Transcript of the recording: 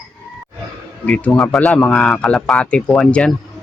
Dito nga pala, mga kalapati po andyan.